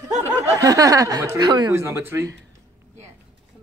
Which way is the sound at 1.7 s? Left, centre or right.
Right.